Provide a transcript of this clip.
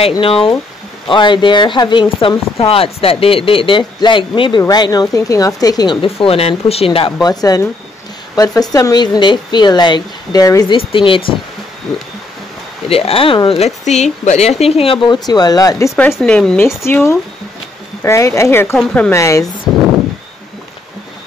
Now, or they're having some thoughts that they're like maybe right now thinking of taking up the phone and pushing that button, but for some reason they feel like they're resisting it. I don't know, let's see, but they're thinking about you a lot. This person, they miss you, right? I hear compromise.